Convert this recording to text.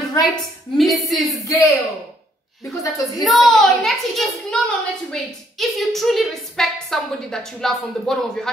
Write Mrs. Gale. Because that was his No, Nettie, Nettie, wait. If you truly respect somebody that you love from the bottom of your heart,